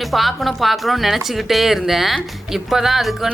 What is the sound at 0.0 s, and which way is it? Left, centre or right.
A woman's voice, centre.